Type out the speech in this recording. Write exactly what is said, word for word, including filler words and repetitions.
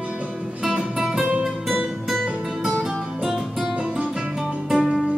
(no speech)